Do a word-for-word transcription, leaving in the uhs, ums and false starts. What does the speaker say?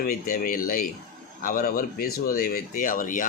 தேவையில்லை. அவரவர் பேசுவதை வைத்தே அவர் யார்.